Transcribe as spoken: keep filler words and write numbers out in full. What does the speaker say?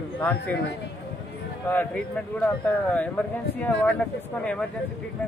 నాన్సీలు treatment కూడా అంత emergency వార్డులకు తీసుకొని ఎమర్జెన్సీ ట్రీట్మెంట్.